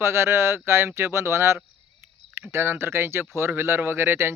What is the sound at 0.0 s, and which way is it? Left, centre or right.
Speech, right.